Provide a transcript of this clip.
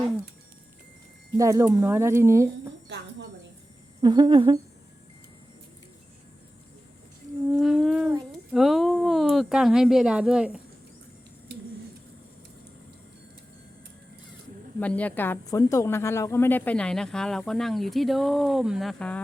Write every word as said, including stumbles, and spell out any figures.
ได้ลมน้อยแล้วทีนี้ กลางห้องแบบนี้ โอ้กั้งให้เบดาด้วย บรรยากาศฝนตกนะคะ เราก็ไม่ได้ไปไหนนะคะ เราก็นั่งอยู่ที่โดมนะคะ